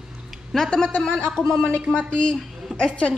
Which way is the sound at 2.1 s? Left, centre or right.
Left.